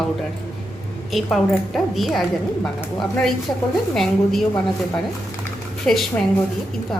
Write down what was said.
Powder. এই পাউডারটা দিয়ে আজ আমি বানাবো। আপনারা ইচ্ছা করলে ম্যাঙ্গো দিয়েও বানাতে পারেন, ফ্রেশ ম্যাঙ্গো দিয়ে, কিন্তু।